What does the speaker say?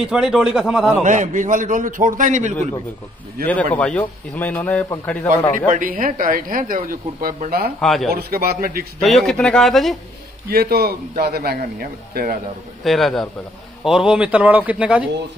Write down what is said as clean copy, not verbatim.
बीच वाली डोली का समाधान हो गया। नहीं, बीच वाली डोली छोड़ता ही नहीं बिल्कुल। बिल्कुल। ये देखो भाइयों, इसमें इन्होंने पंखड़ी से बड़ा हो गया। बड़ी है, टाइट है, जो खुरपा बड़ा। हाँ जी। और उसके बाद में डिस्क। तो ये कितने का आया था जी? ये तो ज्यादा महंगा नहीं है, 13,000 रुपए। 13,000 रुपए का। और वो मित्तल वाला कितने का जी? वो?